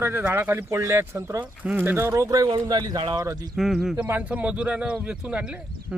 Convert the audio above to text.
झाडाखाली पडले आहेत संत्र, त्याच्यावर रोगराई वळून आली झाडावर अधिक. ते माणसं मजुरानं वेचून आणले.